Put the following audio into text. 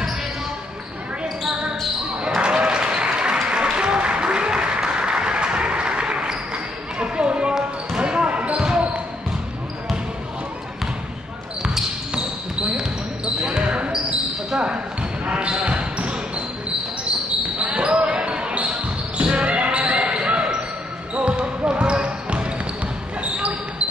Let's go, Eli. Right now, we gotta go. Just swing it, swing it, swing it, swing it. What's that? Go, go, go, go.